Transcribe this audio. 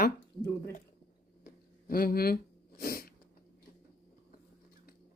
Добре. Угу.